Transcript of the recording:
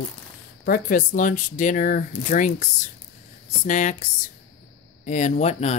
Breakfast, lunch, dinner, drinks, snacks, and whatnot.